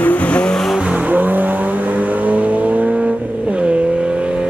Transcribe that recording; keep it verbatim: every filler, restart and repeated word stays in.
(no speech)